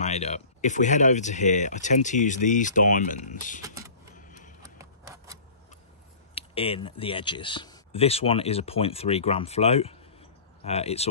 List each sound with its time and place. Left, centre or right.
0.0 s speech: centre
3.6 s vehicle: centre
4.1 s vehicle: left
4.6 s a sound: centre
6.3 s speech: centre